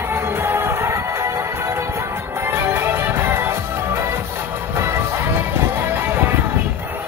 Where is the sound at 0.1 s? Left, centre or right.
Right.